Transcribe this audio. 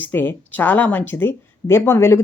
చాలా మంచిది. దీపం వెలుగు.